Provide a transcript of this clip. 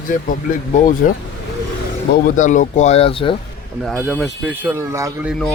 જે પબ્લિક બહુ છે, બહુ બધા લોકો આવ્યા છે અને આજે અમે સ્પેશિયલ નાગલીનો.